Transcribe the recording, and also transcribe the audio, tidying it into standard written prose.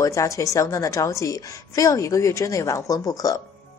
家却相当的着急，非要一个月之内完婚不可。